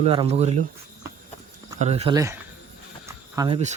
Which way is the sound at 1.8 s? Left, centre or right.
Centre.